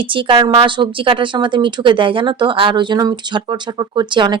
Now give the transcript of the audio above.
কারণ মা সবজি কাটার সময় মিঠুকে দেয় জানো তো, আর ওই জন্য মিঠু ছটপট ছটপট করছে অনেক।